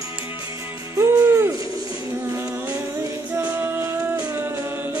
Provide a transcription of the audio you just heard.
Woo!